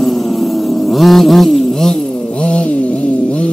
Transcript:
(no speech)